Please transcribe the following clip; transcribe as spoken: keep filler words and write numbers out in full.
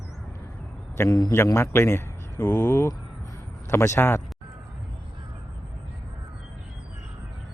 ยังยังมักเลยเนี่ยโอ้ ธรรมชาติ